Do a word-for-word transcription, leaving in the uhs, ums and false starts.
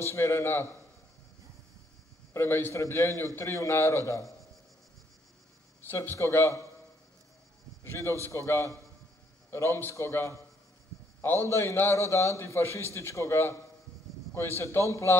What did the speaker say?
Usmjerena prema istrebljenju triju naroda, srpskoga, židovskoga, romskoga, a onda i naroda antifašističkoga koji se tom planu